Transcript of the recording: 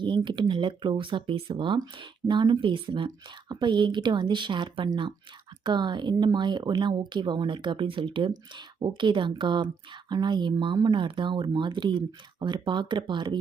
என்கிட்ட நல்லா க்ளோஸாக பேசுவாள், நானும் பேசுவேன். அப்போ என்கிட்ட வந்து ஷேர் பண்ணா, அக்கா என்னம்மா எல்லாம் ஓகேவா உனக்கு அப்படின்னு சொல்லிட்டு. ஓகே தான்க்கா, ஆனால் என் மாமனார் தான் ஒரு மாதிரி அவர் பார்க்குற பார்வை.